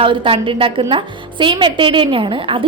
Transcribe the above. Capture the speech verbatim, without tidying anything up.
ആ ഒരു തണ്ടുണ്ടാക്കുന്ന same method തന്നെയാണ് അത്.